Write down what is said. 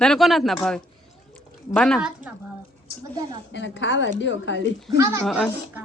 તને કોના હાથના ભાવે? બાના? હાથના ભાવે, બધાના. એને ખાવા દ્યો ખાલી. ખાવા. હા.